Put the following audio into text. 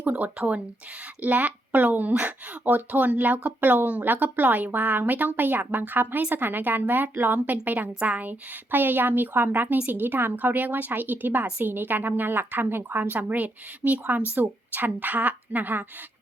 คุณอดทน และปลง อดทนแล้วก็ปลง แล้วก็ปล่อยวาง ไม่ต้องไปอยากบังคับให้สถานการณ์แวดล้อมเป็นไปดั่งใจ พยายามมีความรักในสิ่งที่ทำ เขาเรียกว่าใช้อิทธิบาท4ในการทำงานหลักธรรมแห่งความสำเร็จ มีความสุขฉันทะนะคะ